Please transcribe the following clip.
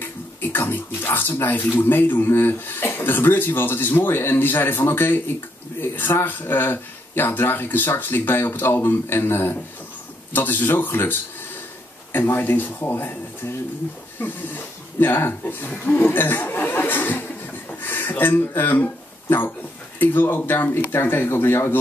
Ik kan niet achterblijven, ik moet meedoen. Er gebeurt hier wat, het is mooi. En die zeiden van oké, graag, ja, draag ik een saxlick bij op het album. En dat is dus ook gelukt. En Mai denkt van, goh, hè, ja. En nou, ik wil ook, daarom kijk ik ook naar jou. Ik wil